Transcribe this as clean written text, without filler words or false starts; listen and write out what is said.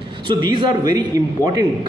So these are very important.